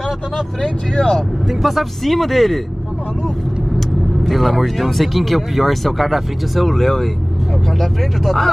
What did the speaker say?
Cara tá na frente aí, ó. Tem que passar por cima dele. Tá maluco? Pelo amor de Deus, não sei quem que é o pior, se é o cara da frente ou se é o Léo aí. É o cara da frente, eu tô atrás.